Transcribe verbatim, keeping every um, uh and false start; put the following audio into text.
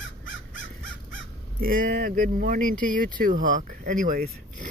Yeah, good morning to you too, Hawk. Anyways.